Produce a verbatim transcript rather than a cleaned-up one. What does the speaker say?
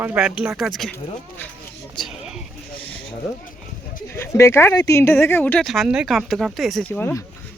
আর bad luck আজকে। বেকার ওই তিনটে থেকে উঠে ঠান্ডায় কাঁপতে কাঁপতে এসেছি বলো।